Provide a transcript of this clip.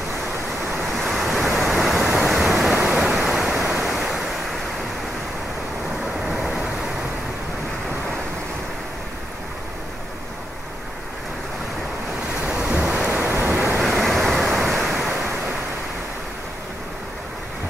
(no speech)